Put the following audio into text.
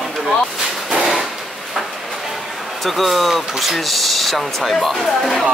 这个不是香菜吧？